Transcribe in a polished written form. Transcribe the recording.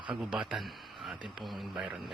Kagubatan, ating pong environment.